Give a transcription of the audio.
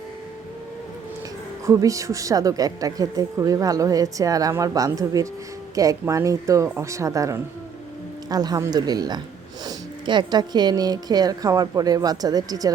খুবই সুস্বাদু কেকটা, খেতে খুবই ভালো হয়েছে। আর আমার বান্ধবীর কেক মানেই তো অসাধারণ, আলহামদুলিল্লাহ। কেকটা খেয়ে নিয়ে, খাওয়ার পরে বাচ্চাদের টিচার।